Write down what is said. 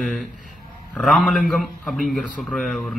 ராமலிங்கம் அப்படிங்கிற சொல்ற ஒரு